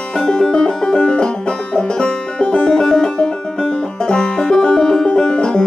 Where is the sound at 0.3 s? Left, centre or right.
Left.